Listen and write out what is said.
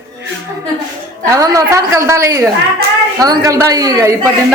ಅದೊಂದು ಹೊಸಾದ್ ಕಲ್ತಾಳೆ ಈಗ, ಅದೊಂದು ಕಲ್ತಾಳೆ ಈಗ 20 ದಿನದ.